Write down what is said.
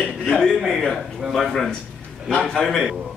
Believe me, my friends. Jaime.